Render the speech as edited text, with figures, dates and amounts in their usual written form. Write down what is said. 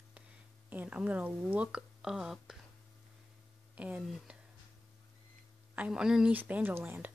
And I'm gonna look up, and I'm underneath Banjoland.